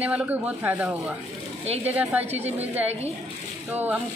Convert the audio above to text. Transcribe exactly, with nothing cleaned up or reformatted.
वालों को बहुत फ़ायदा होगा। एक जगह सारी चीज़ें मिल जाएगी तो हम।